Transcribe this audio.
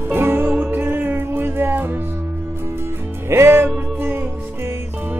World would turn without us. Everything stays blue.